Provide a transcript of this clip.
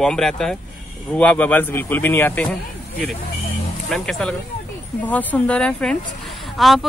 Bomb रहता है, रुआ बबल्स बिल्कुल भी नहीं आते हैं। ये देखो मैम कैसा लग रहा है, बहुत सुंदर है फ्रेंड्स। आप।